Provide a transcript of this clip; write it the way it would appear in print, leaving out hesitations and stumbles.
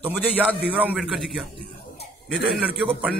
तो मुझे याद भीमराव अम्बेडकर जी की आती है, नहीं तो इन लड़कियों को पढ़ने।